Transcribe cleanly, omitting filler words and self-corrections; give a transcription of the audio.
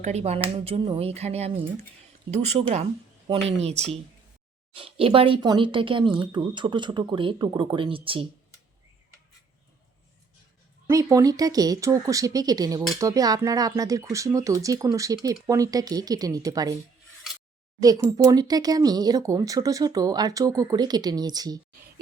তরকারি বানানোর জন্য এখানে আমি 200 গ্রাম পনির নিয়েছি। এবার এই পনিরটাকে আমি একটু ছোট ছোট করে টুকরো করে নিচ্ছি। আমি পনিরটাকে চৌকো শেপে কেটে নেব, তবে আপনারা আপনাদের খুশি মতো যে কোনো শেপে পনিরটাকে কেটে নিতে পারেন। দেখুন, পনিরটাকে আমি এরকম ছোট ছোট আর চৌকো করে কেটে নিয়েছি।